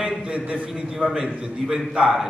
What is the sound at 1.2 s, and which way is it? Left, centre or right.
A man's voice, centre.